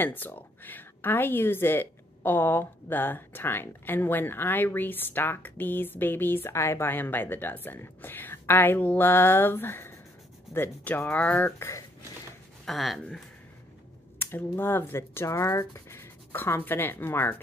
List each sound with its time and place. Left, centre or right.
0.0 s a woman's voice: left
12.6 s speech: centre
14.1 s speech: left